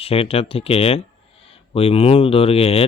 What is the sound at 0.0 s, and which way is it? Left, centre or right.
Speech, left.